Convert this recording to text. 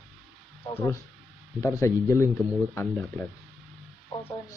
Terus ntar saya jejelin ke mulut Anda, Plen. Oh,